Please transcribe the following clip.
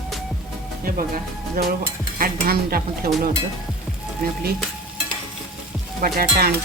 हे बघा, जवळ 8-10 मिनटं आपण ठेवलं होतं आणि आपली बटाटा आणि.